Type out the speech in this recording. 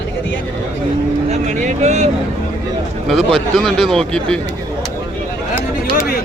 അത് പറ്റുന്നുണ്ട് നോക്കിയിട്ട്.